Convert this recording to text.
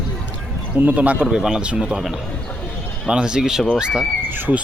উন্নত না করবে, বাংলাদেশ উন্নত হবে না। বাংলাদেশের চিকিৎসা ব্যবস্থা।